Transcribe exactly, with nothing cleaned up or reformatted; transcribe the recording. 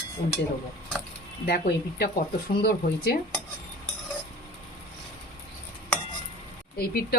উল্টে দেবো। দেখো এই পিঠটা কত সুন্দর হয়েছে। এই পিঠটা।